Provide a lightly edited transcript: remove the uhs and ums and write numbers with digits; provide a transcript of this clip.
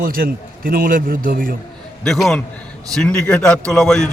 বলছেন তৃণমূলের বিরুদ্ধে অভিযোগ। দেখুন, সিন্ডিকেট আর তোলাবাজি।